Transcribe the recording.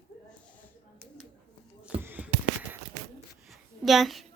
Gel.